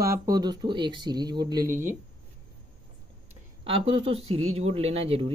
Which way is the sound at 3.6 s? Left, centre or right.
Right.